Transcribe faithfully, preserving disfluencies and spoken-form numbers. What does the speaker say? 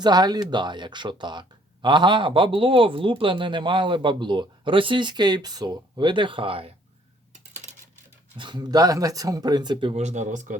Взагалі, да, якщо так. Ага, бабло, влуплене немале бабло. Російське ІПСО, видихає. Да, на цьому, в принципі, можна розклад.